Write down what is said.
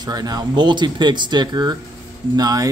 Right now. Multi-pick sticker. Nice.